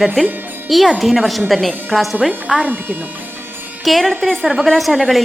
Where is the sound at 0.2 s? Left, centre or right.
Centre.